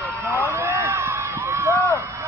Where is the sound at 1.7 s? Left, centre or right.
Left.